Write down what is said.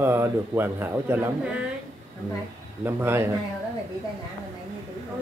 Được hoàn hảo cho lắm. Ừ. Năm hai hả? Hồi đó mày bị tai nạn là mày nhiêu tuổi rồi?